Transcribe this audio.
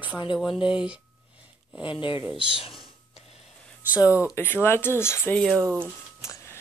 Find it one day, and there it is. So if you like this video,